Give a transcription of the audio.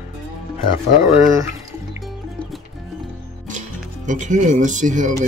Half hour. Okay, let's see how they